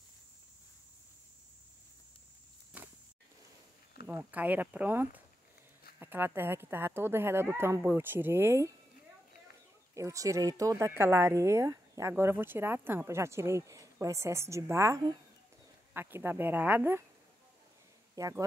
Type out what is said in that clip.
Bom, caeira pronta. Aquela terra que tava toda ao redor do tambor eu tirei. Eu tirei toda aquela areia e agora eu vou tirar a tampa. Já tirei o excesso de barro aqui da beirada. E agora